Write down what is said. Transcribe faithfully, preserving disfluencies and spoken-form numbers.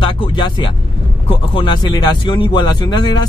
Taco, ya sea con, con aceleración, igualación de aceleración.